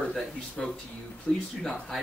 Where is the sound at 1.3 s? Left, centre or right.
Left.